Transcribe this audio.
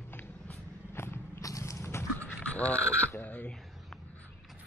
Okay.